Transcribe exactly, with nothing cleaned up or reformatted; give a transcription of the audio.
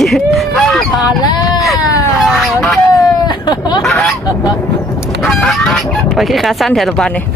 ผ่านแล้วเย้ ไปคือขาสั้นแถวบ้านนี่